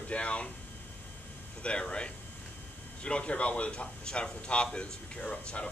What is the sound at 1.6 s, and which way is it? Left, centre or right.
Speech, left.